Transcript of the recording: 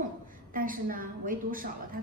但是呢，唯独少了它。